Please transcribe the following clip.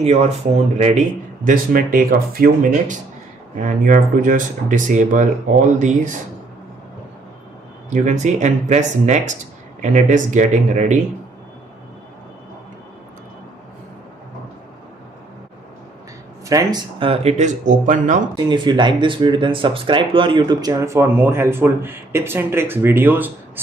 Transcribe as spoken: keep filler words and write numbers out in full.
Your phone ready. This may take a few minutes, and you have to just disable all these, you can see, and press next, and it is getting ready. Friends, uh, it is open now. And if you like this video, then subscribe to our YouTube channel for more helpful tips and tricks videos.